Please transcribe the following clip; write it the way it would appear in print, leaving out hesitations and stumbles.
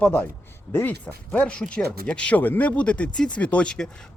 Падають. Дивіться, в першу чергу, якщо ви не будете ці цвіточки